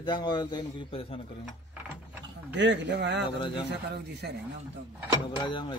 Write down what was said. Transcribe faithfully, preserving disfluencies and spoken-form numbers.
जाऊंगा तो इनको परेशान करेंगे। देख ले भाई, जैसा करो जैसा रहेंगे हम तो। घबरा जाऊंगा।